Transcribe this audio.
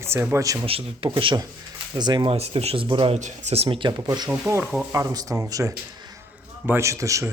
Це бачимо, що тут поки що займаються тим, що збирають це сміття по першому поверху. Армстронг вже бачите, що.